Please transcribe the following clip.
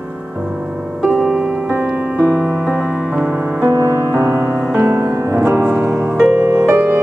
(no speech)